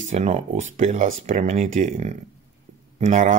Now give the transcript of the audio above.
Bistveno uspela spremeniti naravo.